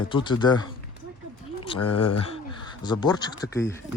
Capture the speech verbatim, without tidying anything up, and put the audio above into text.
Тут іде е, заборчик такий.